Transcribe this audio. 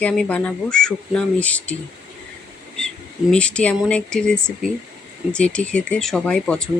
আমি বানাবো শুকনা মিষ্টি। মিষ্টি এমন একটি রেসিপি যেটি খেতে সবাই পছন্দ।